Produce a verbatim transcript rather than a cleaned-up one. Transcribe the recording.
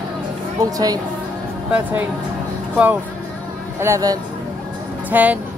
fourteen, thirteen, twelve, eleven, ten.